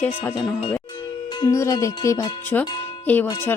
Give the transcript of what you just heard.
সাজানো হবে। বন্ধুরা দেখতেই পাচ্ছ এই বছর।